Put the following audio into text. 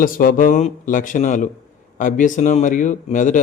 స్వభావం, లక్షణాలు, అభ్యసన మరియు మెదడు.